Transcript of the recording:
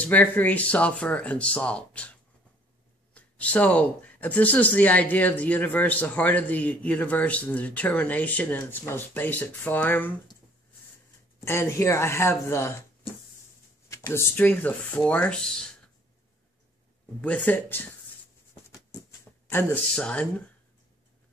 Mercury, sulfur, and salt. So, if this is the idea of the universe, the heart of the universe, and the determination in its most basic form, and here I have the strength of force with it, and the sun.